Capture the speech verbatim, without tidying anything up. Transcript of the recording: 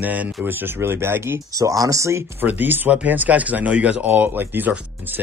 Then it was just really baggy. So honestly, for these sweatpants, guys, because I know you guys all, like, these are f***ing sick.